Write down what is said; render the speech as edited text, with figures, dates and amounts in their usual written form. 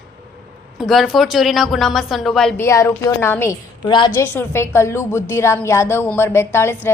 ઘરફોડ ચોરીના ગુનામાં સંડોવાયેલ બે આરોપીઓ નામે રાજેશ ઉર્ફે કલ્લુ બુદ્ધિરામ યાદવ, ઉંમર 42.